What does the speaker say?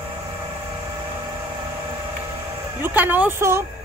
You can also